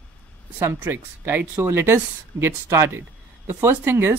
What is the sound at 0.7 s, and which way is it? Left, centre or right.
Speech, right.